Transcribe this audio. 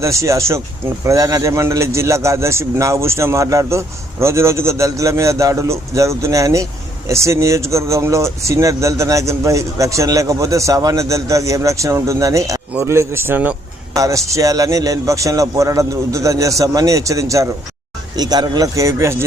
కార్యదర్శి అశోక్, ప్రజానాట్య మండలి జిల్లా కార్యదర్శి నాగభూషణం మాట్లాడుతూ రోజు రోజుకు దళితుల మీద దాడులు జరుగుతున్నాయని, ఎస్సీ నియోజకవర్గంలో సీనియర్ దళిత నాయకునిపై రక్షణ లేకపోతే సామాన్య దళితులకు ఏం రక్షణ ఉంటుందని, మురళీకృష్ణను అరెస్ట్ చేయాలని, లేని పక్షంలో పోరాటం ఉధృతం చేస్తామని హెచ్చరించారు. ఈ కార్యక్రమంలో కేవీపీఎస్.